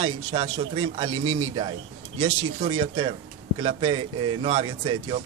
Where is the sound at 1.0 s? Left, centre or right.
Right.